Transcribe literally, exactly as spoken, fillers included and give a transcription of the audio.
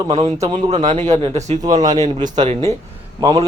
మనం ఇంతకుముందు కూడా నాని గారిని, అంటే సీతువాల నాని అని పిలుస్తారు ఈయన్ని మామూలుగా.